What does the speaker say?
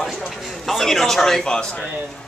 How long you know Charlie Foster?